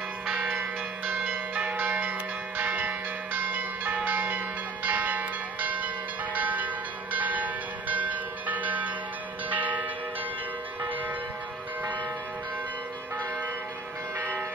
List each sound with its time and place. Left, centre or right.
0.5 s bell: right
1.5 s change ringing: right
1.8 s music: right
4.8 s church bell: right
14.1 s church bell: right